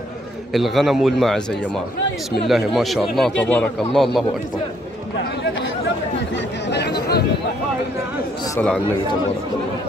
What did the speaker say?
الغنم والماعز يا جماعة. بسم الله ما شاء الله تبارك الله، الله أكبر. الصلاة على النبي تبارك الله.